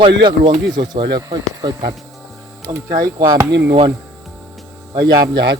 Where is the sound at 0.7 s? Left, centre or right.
Right.